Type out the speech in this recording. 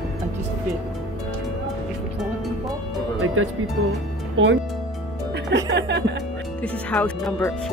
I just fit. Is for taller people, like Dutch people, or this is house number